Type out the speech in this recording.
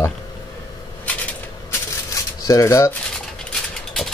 Set it up.